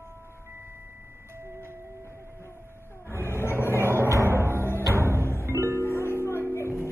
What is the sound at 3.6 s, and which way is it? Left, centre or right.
Vehicle, left.